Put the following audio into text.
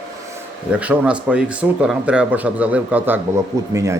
Якщо у нас по X, то нам треба, щоб заливка так було, кут міняти.